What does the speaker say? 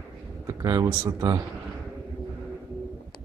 Такая высота.